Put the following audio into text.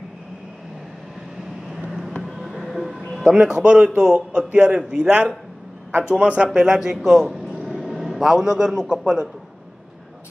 તમને ખબર હોય તો અત્યારે વિરાર આ ચોમાસા પહેલાં જ એક ભાવનગરનું કપલ હતું.